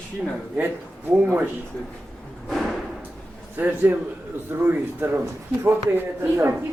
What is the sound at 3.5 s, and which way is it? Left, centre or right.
Speech, right.